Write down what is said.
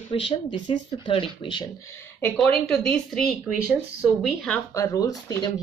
Equation. This is the third equation. According to these three equations, so we have a Rolle's theorem.